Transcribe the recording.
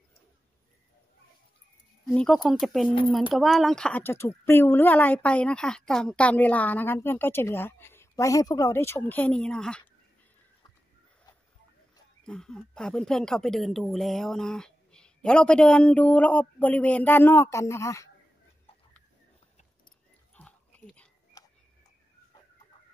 อันนี้ก็คงจะเป็นเหมือนกับว่าหลังคาอาจจะถูกปลิวหรืออะไรไปนะคะตามกาลเวลานะคะ เพื่อนก็จะเหลือไว้ให้พวกเราได้ชมแค่นี้นะคะ พาเพื่อนๆเข้าไปเดินดูแล้วนะ เดี๋ยวเราไปเดินดูรอบบริเวณด้านนอกกันนะคะ